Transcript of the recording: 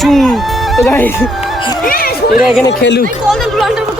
তো গাইস, এরা এখানে খেলুক।